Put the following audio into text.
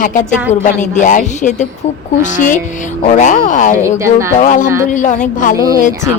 ঢাকাতে কোরবানি দেওয়ার, সে তো খুব খুশি ওরা। আর গরুটাও আলহামদুলিল্লাহ অনেক ভালো হয়েছিল।